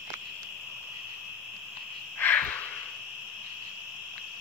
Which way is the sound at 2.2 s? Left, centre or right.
Left.